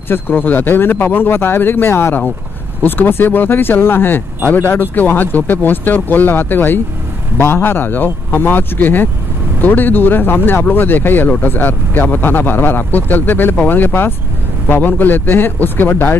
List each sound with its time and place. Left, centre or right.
0.1 s speech: left